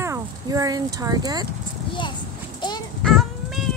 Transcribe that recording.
Now, you are in Target? Yes, in America.